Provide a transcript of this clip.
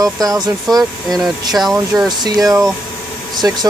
12,000 foot in a Challenger CL604.